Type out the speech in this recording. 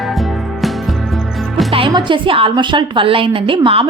ఇప్పుడు టైం వచ్చేసి almost all 12 అయిందండి. మామూలు.